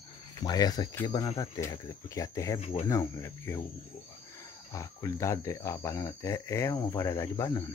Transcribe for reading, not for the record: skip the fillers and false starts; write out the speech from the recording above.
Mas essa aqui é banana da terra, quer dizer, porque a terra é boa. Não, é porque a qualidade, a banana terra é uma variedade de banana.